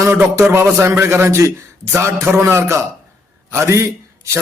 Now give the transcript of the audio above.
Doctor Babasaheb आंबेडकरांची जात ठरवणार का? आधी.